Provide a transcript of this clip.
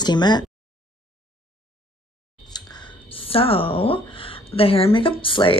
Steam it. So the hair and makeup slay.